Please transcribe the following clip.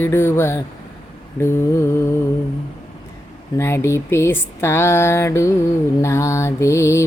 విడువడు, నడిపిస్తాడు నా దేవుడు.